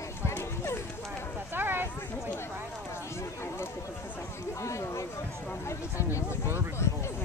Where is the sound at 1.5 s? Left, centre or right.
Right.